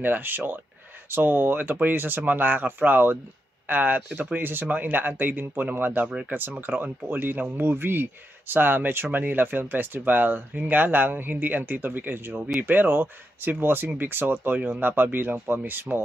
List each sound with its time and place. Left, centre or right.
0.0 s speech: right
6.0 s speech: centre
6.6 s speech: right